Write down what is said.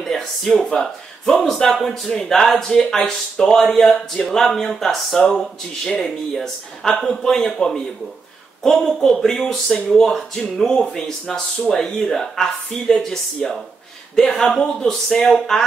Silva. Vamos dar continuidade à história de Lamentação de Jeremias. Acompanha comigo. Como cobriu o Senhor de nuvens na sua ira a filha de Sião. Derramou do céu a